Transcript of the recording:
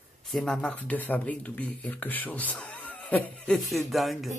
C'est ma marque de fabrique d'oublier quelque chose. C'est dingue.